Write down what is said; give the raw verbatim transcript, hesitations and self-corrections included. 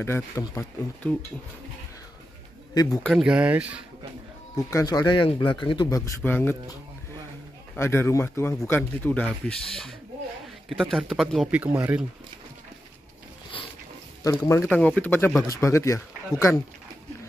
Ada tempat untuk, eh bukan guys, bukan, soalnya yang belakang itu bagus banget. Ada rumah tua, bukan, itu udah habis. Kita cari tempat ngopi kemarin. Dan kemarin kita ngopi tempatnya bagus banget ya. Bukan.